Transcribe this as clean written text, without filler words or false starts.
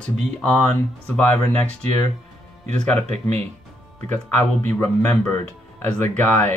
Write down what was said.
To be on Survivor next year, you just got to pick me, because I will be remembered as the guy.